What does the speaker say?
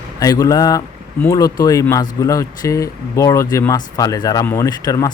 এগুলা মূলত এই মাছগুলা হচ্ছে বড় যে মাছ ফালে যারা মনিস্টার মাছ।